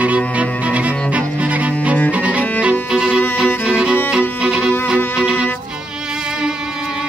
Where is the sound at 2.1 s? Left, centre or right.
Right.